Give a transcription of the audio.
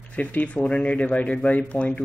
50,400 divided by 0.2.